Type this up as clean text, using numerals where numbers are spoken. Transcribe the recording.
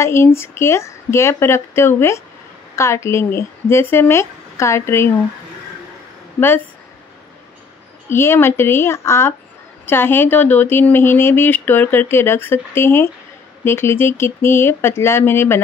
Inch के gap रखते हुए काट लेंगे, जैसे मैं काट रही हूँ। बस ये मठरी आप चाहें तो 2-3 महीने भी स्टोर करके रख सकते हैं। देख लीजिए कितनी ये पतला मैंने बना।